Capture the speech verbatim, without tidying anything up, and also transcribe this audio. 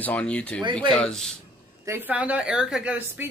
On YouTube Wait, because wait. They found out Erica got a speed.